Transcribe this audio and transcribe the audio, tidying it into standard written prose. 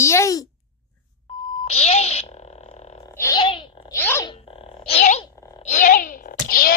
イエイ。